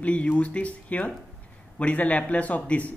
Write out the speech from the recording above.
Use this here. What is the Laplace of this?